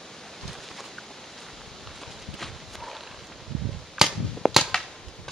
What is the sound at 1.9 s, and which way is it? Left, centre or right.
Clip-clop, centre.